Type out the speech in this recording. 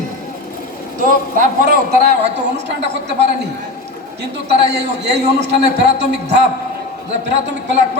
তো তারপরেও তারা হয়তো অনুষ্ঠানটা করতে পারেনি, কিন্তু তারা এই অনুষ্ঠানের প্রাথমিক ধাপ, প্রাথমিক প্ল্যাটফর্ম।